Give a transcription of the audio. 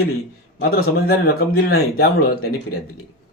केली, मात्र संबंधितांनी रक्कम दिली नाही, त्यामुळं त्यांनी फिर्याद दिली.